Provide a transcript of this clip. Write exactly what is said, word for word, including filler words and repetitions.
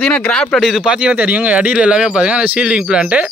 பார்த்தீங்கன்னா கிராஃப்டட் இது பார்த்தீங்கன்னா தெரியுங்க, அடியில் எல்லாமே பார்த்தீங்கன்னா சீலிங் பிளான்ட்டு.